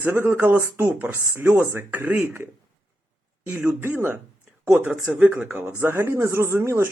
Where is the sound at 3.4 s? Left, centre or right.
Right.